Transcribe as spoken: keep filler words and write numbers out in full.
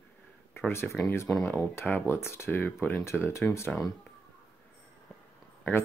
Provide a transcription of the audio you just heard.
Try to see if I can use one of my old tablets to put into the tombstone. I got